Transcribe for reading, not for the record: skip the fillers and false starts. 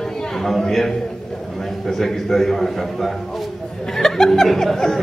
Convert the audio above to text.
Hermano Miguel, amén. Pensé que ustedes iban a cantar.